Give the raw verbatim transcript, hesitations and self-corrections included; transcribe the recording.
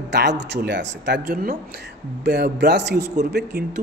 দাগ চলে আসে। তার জন্য ব্রাশ ইউজ করবে, কিন্তু।